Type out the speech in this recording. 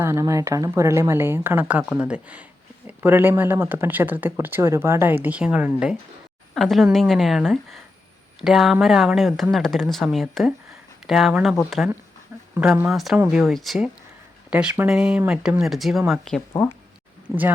സ്ഥാനമായിട്ടാണ് പുരളിമലയും കണക്കാക്കുന്നത്. പുരളിമല മുത്തപ്പൻ ക്ഷേത്രത്തെക്കുറിച്ച് ഒരുപാട് ഐതിഹ്യങ്ങളുണ്ട്. അതിലൊന്നിങ്ങനെയാണ്: രാമരാവണ യുദ്ധം നടന്നിരുന്ന സമയത്ത് രാവണപുത്രൻ ബ്രഹ്മാസ്ത്രം ഉപയോഗിച്ച് ലക്ഷ്മണനെയും മറ്റും നിർജീവമാക്കിയപ്പോൾ.